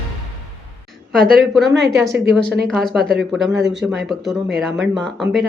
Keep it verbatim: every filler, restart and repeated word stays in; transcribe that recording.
ભાદરવી પૂનમના ઐતિહાસિક દિવસ અને ખાસ ભાદરવી પૂનમના દિવસે માઈ ભક્તોનો મહેરામણમાં અંબેના.